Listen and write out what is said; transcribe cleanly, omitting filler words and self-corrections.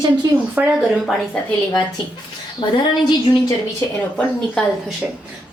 ચમચી હુંફાળા ગરમ પાણી સાથે લેવાથી વધારાની જે જૂની ચરબી છે એનો પણ નિકાલ થશે.